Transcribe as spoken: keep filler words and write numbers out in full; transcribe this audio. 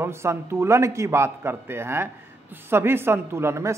हम संतुलन की बात करते हैं तो सभी संतुलन में।